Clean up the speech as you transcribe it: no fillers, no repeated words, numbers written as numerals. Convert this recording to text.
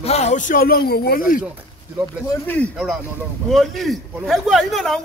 Ah, ó ṣe Ọlọ́run ò, wòlíì. John, the Lord bless you. Wòlíì. Ẹ ra àná Ọlọ́run gbà. Wòlíì, ẹgbẹ́ yìí náà là ń.